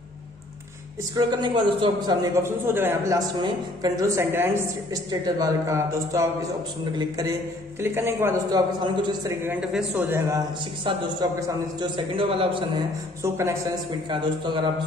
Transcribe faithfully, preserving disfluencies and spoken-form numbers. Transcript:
Scroll करने के बाद दोस्तों आपके सामने एक ऑप्शन हो जाएगा यहाँ पे लास्ट में control centre and status bar का। दोस्तों आप इस ऑप्शन पर क्लिक करें। क्लिक करने के बाद दोस्तों आपके सामने कुछ इस तरीके का इंटरफेस हो जाएगा। इसी के साथ दोस्तों आपके सामने जो सेकंड वाला ऑप्शन है show connection speed का। दोस्तों अगर आप